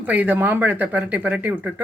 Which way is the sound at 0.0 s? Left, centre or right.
Right.